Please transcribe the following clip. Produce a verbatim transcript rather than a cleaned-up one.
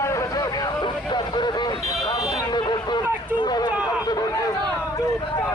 উৎখাত করে দিন, রামচিহ্নে ভোট দিন, নুর আলম খানকে ভোট দিন।